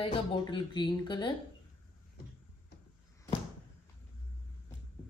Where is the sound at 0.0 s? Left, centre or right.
Centre.